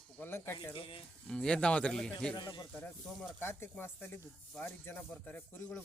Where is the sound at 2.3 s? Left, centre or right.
Left.